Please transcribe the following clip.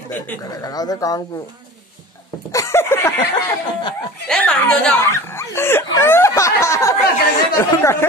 करा दे काम को। ए, मान जाओ।